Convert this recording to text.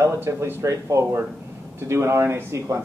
Relatively straightforward to do an RNA sequence.